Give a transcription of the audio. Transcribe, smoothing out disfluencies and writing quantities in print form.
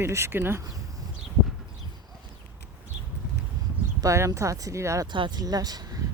Yürüyüş günü. Bayram tatiliyle ara tatiller.